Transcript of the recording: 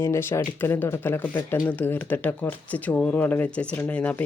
അതിന്റെ ശേഷം അടിക്കലും തുടക്കലൊക്കെ പെട്ടെന്ന് തീർത്തിട്ട് കുറച്ച് ചോറും അവിടെ വെച്ചിട്ടുണ്ടായിരുന്നു. അപ്പോൾ.